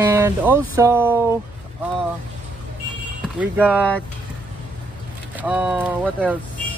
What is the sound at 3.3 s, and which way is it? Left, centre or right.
Speech, centre.